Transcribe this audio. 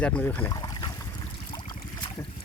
জাত মেরে খালে।